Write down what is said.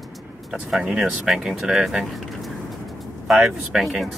That's fine. You need a spanking today, I think. 5 spankings.